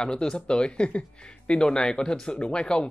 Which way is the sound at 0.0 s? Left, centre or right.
Centre.